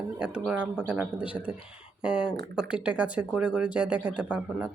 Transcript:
এত বড় আম বাগান আপনাদের সাথে প্রত্যেকটা গাছে ঘুরে ঘুরে যায় দেখাতে পারবো না।